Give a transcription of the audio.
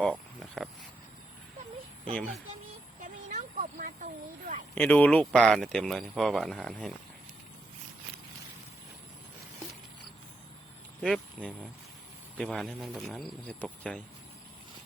ออกนะครับ นี่มา จะมีน้องกบมาตรงนี้ด้วย นี่ดูลูกปลาเนี่ยเต็มเลยนี่พ่อหวานอาหารให้เนี่ย ปึ๊บนี่นะ ไปหวานให้มันแบบนั้นมันจะตกใจ